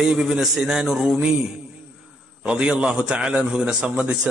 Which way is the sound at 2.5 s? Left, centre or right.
Centre.